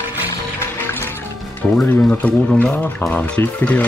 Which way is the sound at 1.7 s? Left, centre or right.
Centre.